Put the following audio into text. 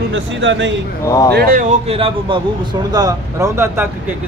نسیدا نہیں۔ واہ۔ نیڑے ہو کے رب محبوب سندا، روندا تک کے۔